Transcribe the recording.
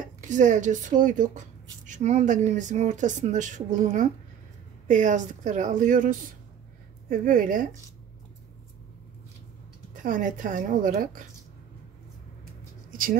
Güzelce soyduk. Şu mandalinimizin ortasında şu bulunan beyazlıkları alıyoruz ve böyle tane tane olarak içine.